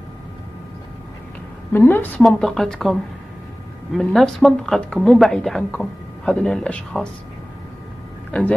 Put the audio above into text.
من نفس منطقتكم، من نفس منطقتكم، مو بعيد عنكم هذول الأشخاص. انزين.